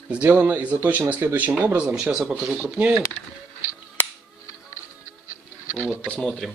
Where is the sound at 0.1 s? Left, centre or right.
Centre.